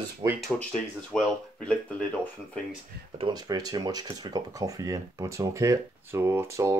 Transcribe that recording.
We touch these as well. We lick the lid off and things. I don't want to spray too much because we got the coffee in, but it's okay. So it's all